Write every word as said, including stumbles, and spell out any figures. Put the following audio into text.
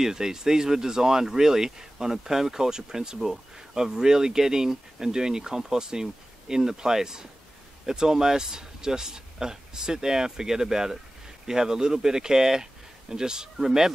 Of these. These were designed really on a permaculture principle of really getting and doing your composting in the place. It's almost just a sit there and forget about it. You have a little bit of care and just remember.